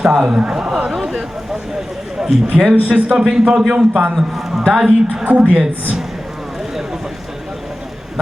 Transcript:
I pierwszy stopień podium pan Dawid Kubiec.